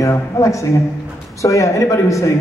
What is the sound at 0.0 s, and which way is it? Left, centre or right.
A man's voice, left.